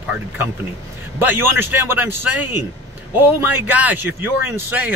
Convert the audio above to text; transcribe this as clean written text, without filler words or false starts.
Parted company. But you understand what I'm saying. Oh my gosh, if you're in sales,